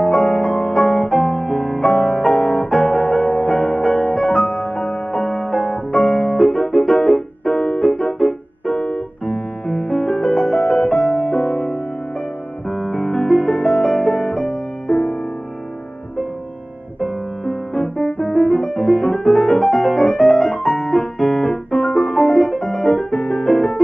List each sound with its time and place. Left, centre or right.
0.0 s music: centre
2.3 s piano: centre
9.2 s music: centre
17.0 s music: centre